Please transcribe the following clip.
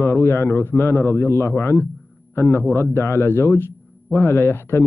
روي عن عثمان رضي الله عنه أنه رد على زوج، وهذا يحتمل.